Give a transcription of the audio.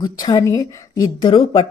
గుచ్ఛాన్ని ఇద్దరూ.